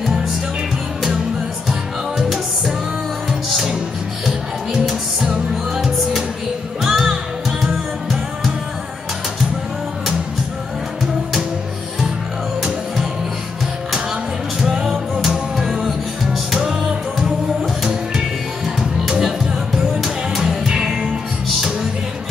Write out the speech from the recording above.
Don't need numbers on your side. Shoot, I need someone to be mine, mine, mine. Trouble, trouble. Oh, hey, I'm in trouble, trouble. Left a good man at home, shouldn't.